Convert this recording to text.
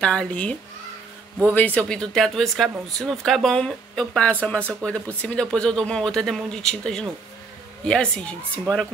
Tá ali. Vou ver se eu pinto o teto, vai ficar bom. Se não ficar bom, eu passo a massa corrida por cima e depois eu dou uma outra demão de tinta de novo. E é assim, gente. Simbora.